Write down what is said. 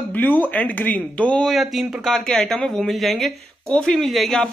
Blue and green 2 या 3 प्रकार के आइटम है वो मिल जाएंगे। कॉफी मिल जाएगी आप।